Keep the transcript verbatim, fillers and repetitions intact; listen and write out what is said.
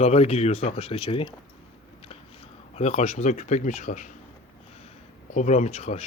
Beraber giriyoruz arkadaşlar içeri. Hadi karşımıza köpek mi çıkar? Kobra mı çıkar?